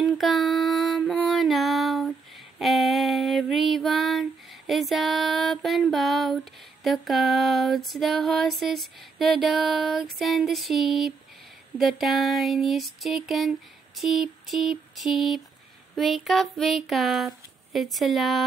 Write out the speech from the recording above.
Come on out. Everyone is up and about. The cows, the horses, the dogs and the sheep. The tiniest chicken, cheep, cheep, cheep. Wake up, wake up, it's a